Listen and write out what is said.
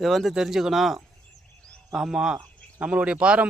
இதை வந்து தெரிஞ்சுக்கணும். ஆமாம், நம்மளுடைய.